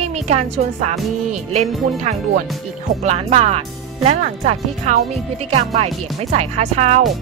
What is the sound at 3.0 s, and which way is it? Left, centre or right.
Speech, right.